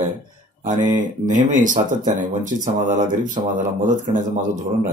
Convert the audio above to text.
आणि नेहमी सातत्याने वंचित समाजाला, गरीब समाजाला मदत करण्याचं माझं धोरण राहिलं.